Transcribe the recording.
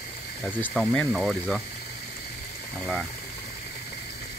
Elas estão menores, ó. Olha lá.